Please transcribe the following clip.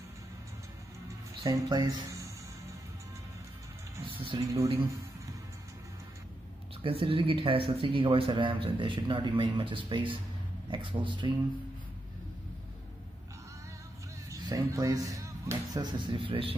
Same place. This is reloading. So considering it has a 3 gigabytes of RAM, so there should not be very much space. Xflowstream. Same place. Nexus is refreshing.